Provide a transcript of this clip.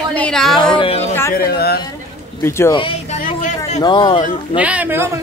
Mira, quiere dar. Bicho. No, no, no.